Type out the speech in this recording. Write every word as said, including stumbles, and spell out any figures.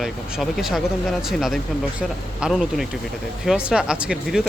আলাইকুম, সবাইকে স্বাগতম জানাচ্ছি নাদিম খান ব্লগসের আরও নতুন একটি ভিডিওতে। ভিউয়ার্সরা, আজকের ভিডিওতে।